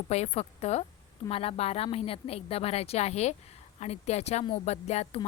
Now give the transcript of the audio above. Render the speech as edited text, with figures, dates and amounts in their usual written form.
रुपये फक्त तुम्हाला 12 महिन्यातनं एकदा भरायचे आहे आणि त्याच्या मोबदल्यात तुम्हाला.